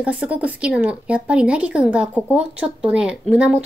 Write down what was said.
がすごく好きなの。やっぱりなぎくんがここちょっとね、胸元。